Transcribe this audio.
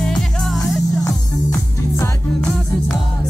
Die Zeiten, die sind hart.